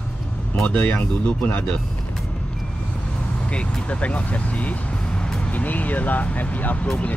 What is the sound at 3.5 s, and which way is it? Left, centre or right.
Speech, left.